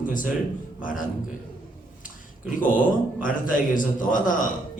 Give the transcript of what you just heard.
것을 말하는 거예요. 그리고 마르다에게서 또 하나.